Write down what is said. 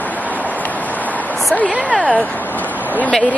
So yeah, we made it.